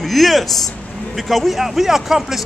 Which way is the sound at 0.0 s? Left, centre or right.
Centre.